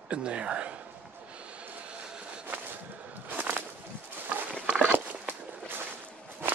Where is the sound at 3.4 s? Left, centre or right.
Right.